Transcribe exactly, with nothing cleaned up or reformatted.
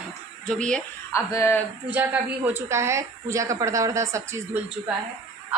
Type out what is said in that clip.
जो भी है। अब पूजा का भी हो चुका है, पूजा का पर्दा वर्दा सब चीज़ धुल चुका है।